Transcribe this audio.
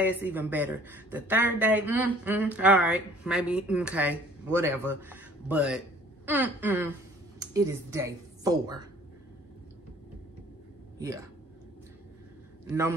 It's even better. The third day, all right, maybe, okay, whatever. But it is day 4. Yeah. No.